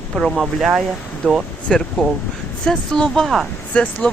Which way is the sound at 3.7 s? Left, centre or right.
Centre.